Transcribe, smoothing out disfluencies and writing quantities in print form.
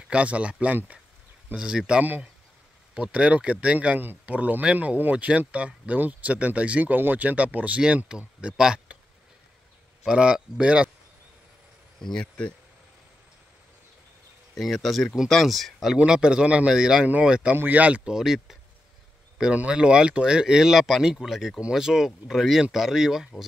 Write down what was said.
Casa las plantas. Necesitamos potreros que tengan por lo menos un 80, de un 75 a un 80% de pasto para ver en esta circunstancia. Algunas personas me dirán, no, está muy alto ahorita, pero no es lo alto, es la panícula, que como eso revienta arriba.